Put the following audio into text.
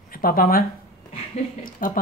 抱抱吗？抱抱。